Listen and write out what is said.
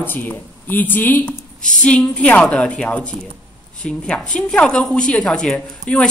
节，以及心跳的调节。心跳跟呼吸的调节，因为。